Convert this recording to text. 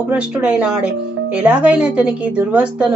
భ్రష్టుడైనాడే. ఎలాగైనా ఇతనికి దుర్వస్థను.